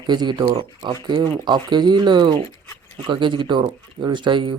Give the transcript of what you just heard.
KG கிட்ட வரும். Half KG இல்லை 3/4 கேஜி கிட்ட வரும். 7 ஸ்ட்ரைக்.